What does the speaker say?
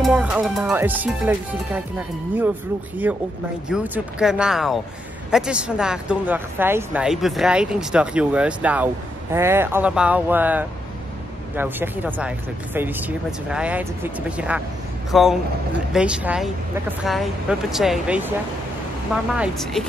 Goedemorgen allemaal en super leuk dat jullie kijken naar een nieuwe vlog hier op mijn YouTube kanaal. Het is vandaag donderdag 5 mei, bevrijdingsdag jongens. Nou, hè, allemaal, nou, hoe zeg je dat eigenlijk? Gefeliciteerd met de vrijheid, dat klinkt een beetje raar. Gewoon, wees vrij, lekker vrij, huppatee, weet je. Maar meid, ik